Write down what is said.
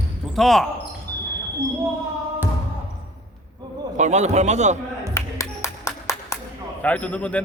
좋다. 발 맞아, 발 맞아. 자유투 넣으면 된다.